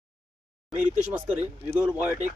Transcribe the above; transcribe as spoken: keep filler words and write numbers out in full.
Me Riteish Maskare, Vigor biotech.